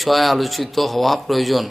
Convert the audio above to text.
আলোচিত হওয়া প্রয়োজন।